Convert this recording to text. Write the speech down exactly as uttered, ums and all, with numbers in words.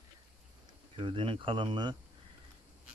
Gövdenin kalınlığı.